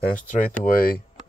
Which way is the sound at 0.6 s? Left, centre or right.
Left.